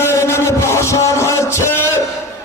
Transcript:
নামে প্রহসন হয়েছে।